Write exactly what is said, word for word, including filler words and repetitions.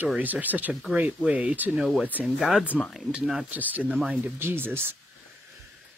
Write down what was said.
Stories are such a great way to know what's in God's mind, not just in the mind of Jesus.